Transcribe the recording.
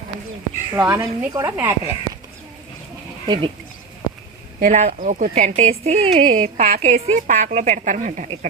లోనన్నీ కూడా మేకలే. ఇది ఇలా ఒక టెంట్ వేసి పాకేసి పాకలో పెడతారన్నమాట ఇక్కడ.